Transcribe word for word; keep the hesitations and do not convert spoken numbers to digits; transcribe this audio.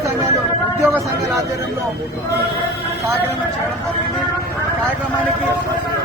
సంఘాలు, ఉద్యోగ సంఘాల ఆధ్వర్యంలో కార్యక్రమం చేయడం జరిగింది. ఈ కార్యక్రమానికి.